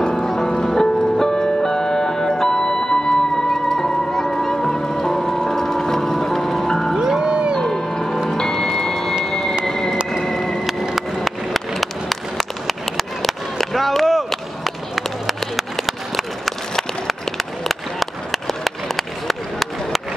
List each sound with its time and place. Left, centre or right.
0.0 s music: centre
7.0 s music: right
7.6 s music: centre
8.4 s vehicle: centre
9.2 s a sound: centre
9.7 s vehicle: centre
10.2 s music: centre
11.0 s a sound: centre